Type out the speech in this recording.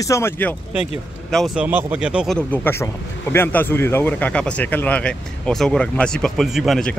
So much, Gil. Thank you. دا اوس ما خو پکې ته خو دوکه شوم، خو بیا هم تاسو ولید. دا وګوره، کاکا په سایکل راغی او اوس وګوره ماسي په خپل زوی باندې چې.